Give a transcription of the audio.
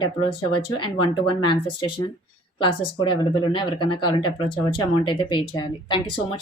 Approach అవ్వచ్చు. And 1 to 1 manifestation classes కూడా available ఉన్నాయి. ఎవరికైనా కావాలంటే అప్రోచ్ అవ్వచ్చు. అమౌంట్ అయితే పే చేయాలి. Thank you so much.